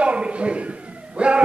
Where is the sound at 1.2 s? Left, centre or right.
Right.